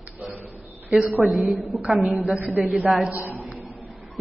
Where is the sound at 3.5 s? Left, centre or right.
Right.